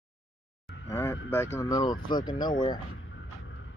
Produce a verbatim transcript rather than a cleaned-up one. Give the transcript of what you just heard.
Alright, back in the middle of fucking nowhere.